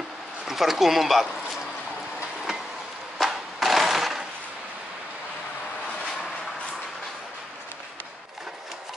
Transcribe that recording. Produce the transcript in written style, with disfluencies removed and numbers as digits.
نفركوه من بعض.